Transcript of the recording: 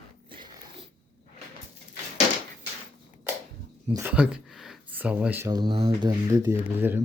Mutfak savaş alanına döndü diyebilirim.